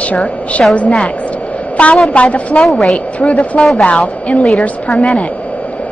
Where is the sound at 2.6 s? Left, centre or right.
Centre.